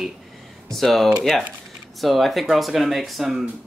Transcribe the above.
So yeah, so I think we're also going to make some